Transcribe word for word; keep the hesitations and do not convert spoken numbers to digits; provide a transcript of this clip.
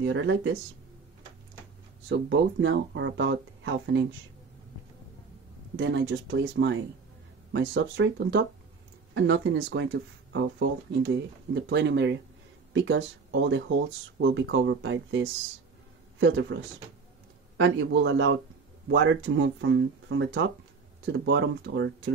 The other like this. So both now are about half an inch. Then I just place my my substrate on top, and nothing is going to uh, fall in the in the plenum area because all the holes will be covered by this filter floss, and it will allow water to move from from the top to the bottom or to